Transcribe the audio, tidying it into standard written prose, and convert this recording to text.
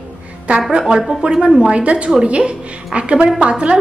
তারপরে অল্প পরিমাণ ময়দা ছড়িয়ে একেবারে পাতলা।